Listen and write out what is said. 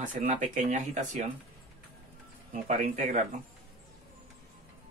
A hacer una pequeña agitación como para integrarlo.